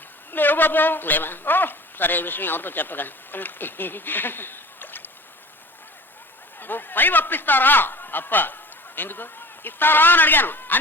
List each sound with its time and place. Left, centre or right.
0.3 s a woman's voice: left
6.6 s a man's voice: left